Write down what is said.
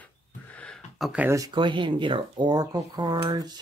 Okay, let's go ahead and get our oracle cards.